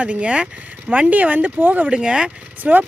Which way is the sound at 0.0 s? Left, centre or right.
Right.